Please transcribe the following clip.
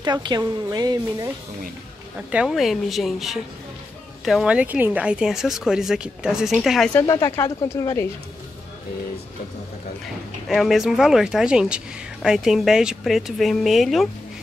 Até o quê? Um M, né? Um M. Até um M, gente. Então, olha que linda. Aí tem essas cores aqui. Tá R$ 60 tanto no atacado quanto no varejo. É, tanto no atacado. É o mesmo valor, tá, gente? Aí tem bege, preto, vermelho.